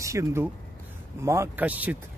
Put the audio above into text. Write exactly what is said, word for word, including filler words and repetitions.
பஷ்யந்து மா கஷ்சித்.